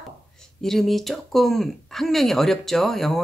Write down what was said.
이름이 조금 학명이 어렵죠. 영어.